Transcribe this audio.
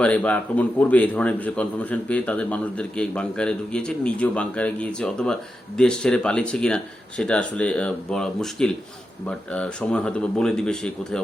পারে বা আক্রমণ করবে এই ধরনের বিষয় কনফার্মেশন পেয়ে তাদের মানুষদেরকে বাংকারে ঢুকিয়েছে, নিজেও বাংকারে গিয়েছে অথবা দেশ ছেড়ে পালিয়েছে কিনা সেটা আসলে বড় মুশকিল। বাট সময় হয়তো বলে দিবে সে কোথায়।